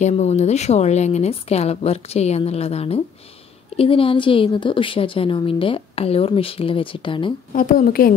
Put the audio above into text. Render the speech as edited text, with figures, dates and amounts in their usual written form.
ചെയ്യാൻ പോകുന്നത് ഷോളിൽ എങ്ങനെ സ്കാലപ്പ് വർക്ക് ചെയ്യാന്നുള്ളതാണ്. ഇത് ഞാൻ ചെയ്യുന്നത് ഉഷ ജനോമിന്റെ അലൂർ മെഷീനിൽ വെച്ചിട്ടാണ്. അപ്പോൾ നമുക്ക്